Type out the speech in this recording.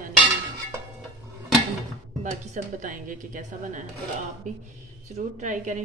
बाकी सब बताएंगे कि कैसा बना है, और आप भी ज़रूर ट्राई करें।